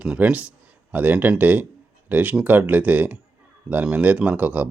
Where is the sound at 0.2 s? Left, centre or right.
Right.